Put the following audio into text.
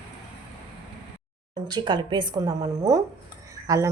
మంచి కలిపేసుకుందాం మనము. అల్లం.